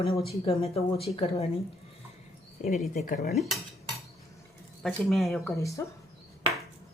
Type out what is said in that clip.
ઓછી ગમે તો ઓછી કરવાની, એવી રીતે કરવાની. પછી મેયો કરીશું.